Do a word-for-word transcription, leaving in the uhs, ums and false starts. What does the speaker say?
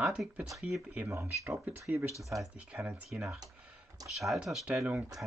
Automatikbetrieb eben auch ein Stoppbetrieb ist. Das heißt, ich kann jetzt je nach Schalterstellung kann